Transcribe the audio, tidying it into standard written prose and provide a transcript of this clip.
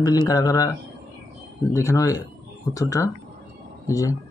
Building কারা কারা দেখে নাও উত্তরটা, এই যে।